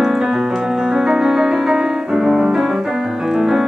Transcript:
(no speech)